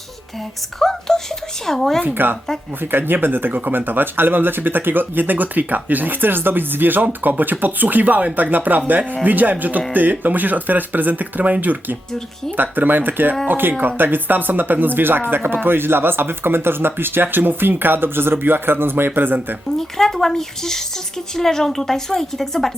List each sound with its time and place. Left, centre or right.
0.8 s speech: centre
2.1 s speech: right
19.8 s a woman's voice: centre